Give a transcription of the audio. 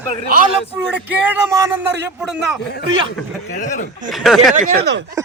ആലപ്പുഴയുടെ കേഴമാനെന്നറിയപ്പെടുന്ന പ്രിയ.